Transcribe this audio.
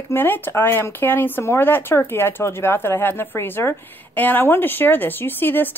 Minute, I am canning some more of that turkey I told you about that I had in the freezer, and I wanted to share this. You see this